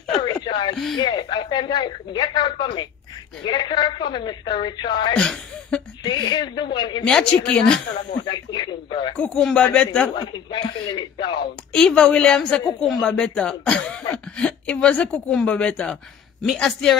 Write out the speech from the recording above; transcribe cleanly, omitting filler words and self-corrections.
Richard. Yes, I sent her. Get her for me. Get her for me, Mr. Richard. She is the one. Me a chicken. About that cucumber. Cucumber better. It down. Eva Williams a cucumber better. Eva a cucumber better. Me I stay.